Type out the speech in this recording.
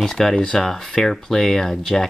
He's got his Fair Play Jack.